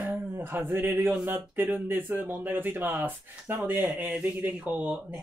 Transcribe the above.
外れるようになってるんです。問題がついてます。なので、ぜひぜひこうね、